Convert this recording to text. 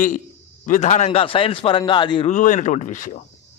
విధానంగా సైన్స్ పరంగా అది రుజువైనటువంటి విషయం.